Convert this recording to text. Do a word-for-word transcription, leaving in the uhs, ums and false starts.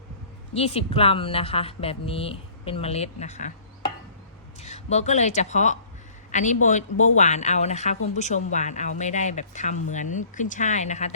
ยี่สิบ กรัมนะคะ แบบนี้เป็นเมล็ดนะคะ โบก็เลยจะเพาะ อันนี้โบโบหวานเอานะคะ คุณผู้ชมหวานเอาไม่ได้แบบทำเหมือนขึ้นช่ายนะคะ